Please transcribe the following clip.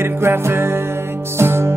Graphics.